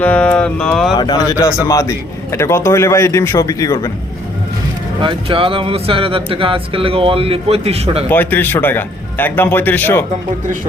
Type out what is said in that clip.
নর। আর ডানে যেটা আছে মাদি। এটা কত হইলে ভাই ডিম সহ বিক্রি করবেন? ভাই, চা দাম হলো 4000 টাকা, আজকের লেগে অনলি 3500 টাকা। 3500 টাকা, একদম 3500। একদম 3500।